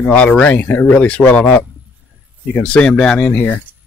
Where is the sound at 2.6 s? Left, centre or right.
Centre.